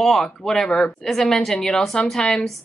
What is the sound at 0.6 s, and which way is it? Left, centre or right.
Speech, left.